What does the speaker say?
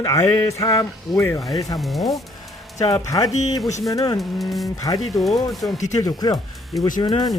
R35예요. R35. 자, 바디 보시면은 바디도 좀 디테일 좋고요. 여기 보시면은.